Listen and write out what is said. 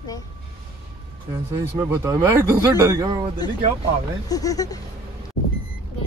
नहीं। ऐसे इसमें बता, मैं एकदम से डर गया, मैं पता नहीं क्या पागल है।